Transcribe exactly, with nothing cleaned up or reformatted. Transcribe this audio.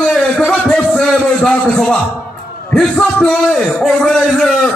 Kekatose Mo Da Kesova. Hisaptole organizer.